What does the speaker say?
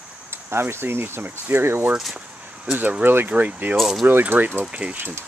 Obviously, you need some exterior work. This is a really great deal, a really great location.